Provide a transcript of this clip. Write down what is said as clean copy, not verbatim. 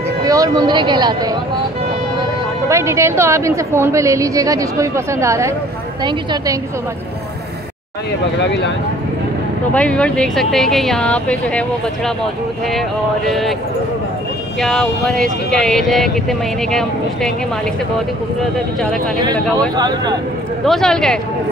Pure मुंदरे कहलाते हैं। तो भाई डिटेल तो आप इनसे फ़ोन पे ले लीजिएगा जिसको भी पसंद आ रहा है। Thank you sir, thank you so much. ये बकरा भी लाएं। तो भाई व्यूअर्स देख सकते हैं कि यहाँ पे जो है वो बछड़ा मौजूद है और क्या उम्र है इसकी, क्या एज है, कितने महीने का है, हम पूछते हैं मालिक से। बहुत ही खूबसूरत है, अभी चारा खाने में लगा हुआ है। 2 साल का है।